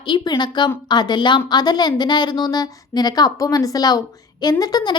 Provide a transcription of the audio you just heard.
ഈ പിണക്കം അതെല്ലാം എന്തിനായിരുന്നു എന്ന് നിനക്ക് അപ്പോൾ മനസ്സിലാവും. എന്നിട്ടും.